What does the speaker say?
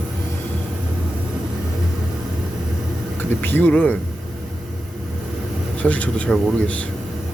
근데 비율은 사실 저도 잘 모르겠어요.